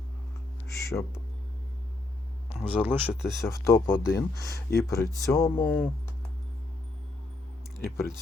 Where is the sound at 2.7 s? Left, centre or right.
Centre.